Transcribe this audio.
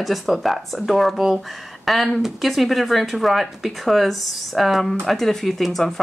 I just thought that's adorable and gives me a bit of room to write because I did a few things on